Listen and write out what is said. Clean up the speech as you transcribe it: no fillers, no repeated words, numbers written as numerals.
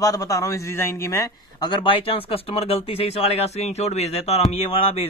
बात बता रहा हूँ इस डिजाइन की मैं, अगर by chance customer गलती से इस वाले का स्क्रीनशॉट भेज देता और हम ये वाला भेज।